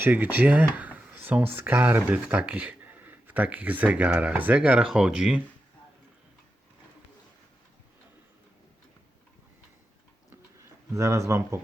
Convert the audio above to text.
Gdzie są skarby w takich zegarach? Zegar chodzi. Zaraz wam pokażę.